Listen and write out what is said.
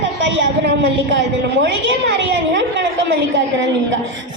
ಕೈಯಾಗನ Mallikarjuna, Molige ಮಾರಿಯ ನಿಹ ಕಣಕ Mallikarjuna Linga.